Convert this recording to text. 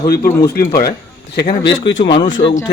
হরিপুর মুসলিম পাড়ায়, সেখানে বেশ কিছু মানুষ উঠে।